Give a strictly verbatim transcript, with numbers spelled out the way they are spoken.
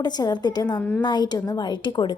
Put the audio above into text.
കൂടെ ചേർത്തിട്ട് നന്നായിട്ടൊന്ന് വഴറ്റി കൊടുക്കുക.